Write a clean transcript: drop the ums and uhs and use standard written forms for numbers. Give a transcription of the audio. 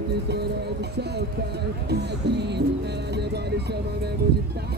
Estourando champanhe. Aqui, ela debola e chama mesmo de pai.